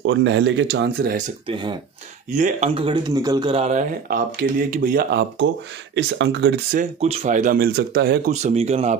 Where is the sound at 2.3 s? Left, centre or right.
Right.